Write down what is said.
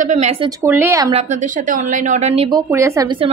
Message করলেই আমরা আপনাদের সাথে অনলাইন অর্ডার নিব কুরিয়ার সার্ভিসের।